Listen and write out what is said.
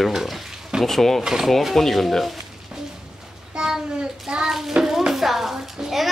ほら、もう小学校に行くんだよ。もうさ。